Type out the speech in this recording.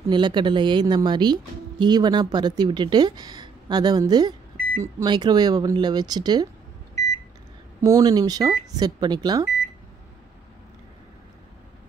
நிலக்கடலையை இந்த மாதிரி ஈவனாக பரத்தி விட்டுட்டு அதை வந்து மைக்ரோவேவ் ஓவனில் வச்சுட்டு 3 நிமிஷம் செட் பண்ணிக்கலாம்.